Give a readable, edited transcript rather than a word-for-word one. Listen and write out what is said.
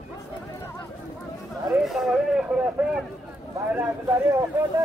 برای ناحیه خراسان بیرق‌گذاری آسان.